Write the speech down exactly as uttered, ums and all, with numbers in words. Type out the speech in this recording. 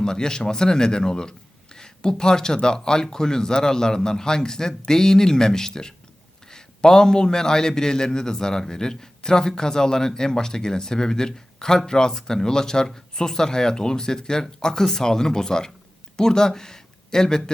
Yaşamasına neden olur. Bu parçada alkolün zararlarından hangisine değinilmemiştir? Bağımlı olmayan aile bireylerinde de zarar verir. Trafik kazalarının en başta gelen sebebidir. Kalp rahatsızlıklarına yol açar. Sosyal hayatı olumsuz etkiler. Akıl sağlığını bozar. Burada elbette.